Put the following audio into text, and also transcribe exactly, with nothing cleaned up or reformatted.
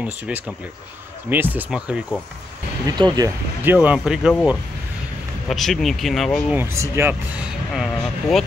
Полностью весь комплект вместе с маховиком. В итоге делаем приговор. Подшипники на валу сидят э, плотно.